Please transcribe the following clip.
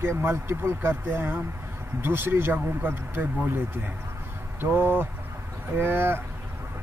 के मल्टीपल करते हैं, हम दूसरी जगहों का पे बो लेते हैं। तो।